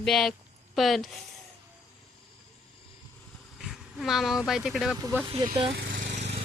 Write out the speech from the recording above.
Bag, purse. मामा उभा आहे तिकडे, बापू बसले तर.